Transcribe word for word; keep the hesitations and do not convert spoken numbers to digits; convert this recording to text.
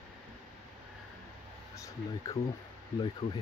It's local, local.